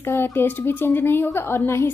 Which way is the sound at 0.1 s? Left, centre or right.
Left.